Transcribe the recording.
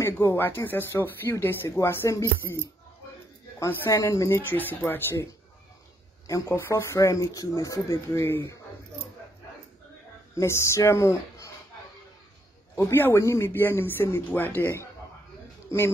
Ago, I think so few days ago, asɛm bi si concerning me ne Tracy Boakye. Nkurɔfoɔ frɛɛ me tu me fo bebree. Mesrɛ mo, obi a wɔnim me bi anim sɛ mebu adeɛ. Me.